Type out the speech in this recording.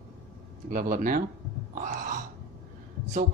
Level up now. So